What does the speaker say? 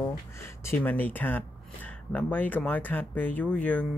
T-Money Card។ ដើម្បីកុំឲ្យខាតពេលយូរយើង។